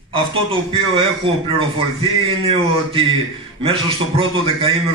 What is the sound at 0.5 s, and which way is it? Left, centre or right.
A man's voice, centre.